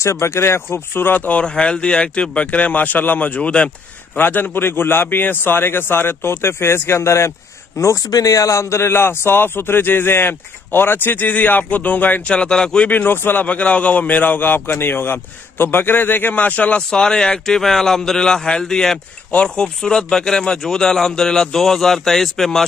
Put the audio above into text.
अच्छे बकरे हैं, खूबसूरत और हेल्दी एक्टिव बकरे माशाल्लाह मौजूद हैं। राजनपुरी गुलाबी हैं, सारे के सारे तोते फेस के अंदर है, नुक्स भी नहीं है अल्हम्दुलिल्लाह, साफ सुथरी चीजें हैं और अच्छी चीजें आपको दूंगा इंशाअल्लाह ताला। कोई भी नुक्स वाला बकरा होगा वो मेरा होगा, आपका नहीं होगा। तो बकरे देखें माशाल्लाह सारे एक्टिव हैं अल्हम्दुलिल्लाह, हेल्दी है और खूबसूरत बकरे मौजूद है अल्हम्दुलिल्लाह। 2023 पे।